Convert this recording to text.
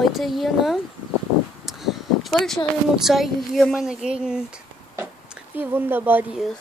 Leute hier, ne? Ich wollte euch nur zeigen, hier meine Gegend, wie wunderbar die ist.